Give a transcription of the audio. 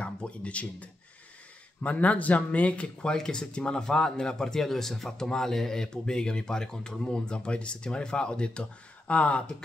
Campo indecente. Mannaggia a me che qualche settimana fa, nella partita dove si è fatto male Pobega, mi pare, contro il Monza, un paio di settimane fa, ho detto: ah,